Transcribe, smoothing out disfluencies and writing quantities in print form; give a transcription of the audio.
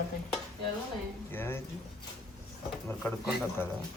ఏమైంది మరి? కడుక్కుంటాం కదా.